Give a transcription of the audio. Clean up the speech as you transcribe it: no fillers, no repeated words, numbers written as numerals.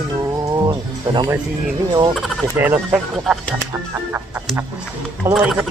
Yun. Ito naman si Amy, oh. Si Selos. Ano ba, ikot?